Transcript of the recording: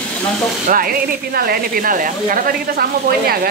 Nonton. Lah, ini final ya, ini final ya. Karena tadi kita sama poinnya kan.